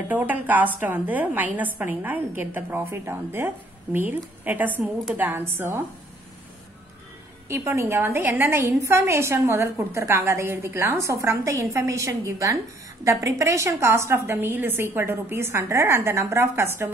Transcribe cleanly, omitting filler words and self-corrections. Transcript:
Total காஸ்ட்டை வந்து minus பண்ணிங்கன்னா you get the profit on the meal. Let us move to the answer. இப்போ நீங்க வந்து என்னென்ன இன்ஃபர்மேஷன் முதல் கொடுத்துருக்காங்க அதை எழுதிக்கலாம். So from the information given, the preparation cost of the meal is equal to ₹100 and the number of customer.